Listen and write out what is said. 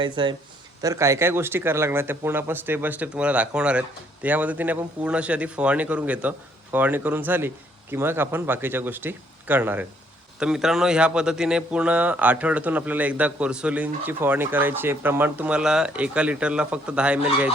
आहे. तर काय काय गोष्टी करायला लागणार त्या पूर्ण आपण step by step तुम्हाला दाखवणार आहेत. तर या पद्धतीने आपण पूर्ण अशी आधी फवारणी करून घेतो. फवारणी करून झाली की मग आपण बाकीच्या गोष्टी करणार आहेत. तर मित्रांनो, ह्या पद्धतीने पूर्ण आठवड्यातून आपल्याला एकदा कोर्सोलिनची फवारणी करायची आहे. प्रमाण तुम्हाला 1 लिटरला फक्त 10 ml घ्यायचं.